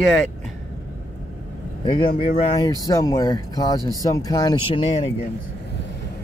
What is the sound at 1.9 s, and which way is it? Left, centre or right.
Speech, left.